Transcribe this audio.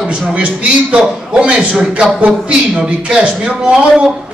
Mi sono vestito, ho messo il cappottino di cashmere nuovo.